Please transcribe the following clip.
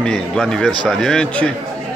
Do aniversariante.